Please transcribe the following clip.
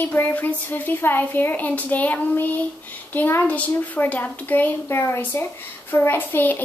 Berry Prince 55 here, and today I'm going to be doing an audition for Dabbed Gray Barrel Racer for Red Fate.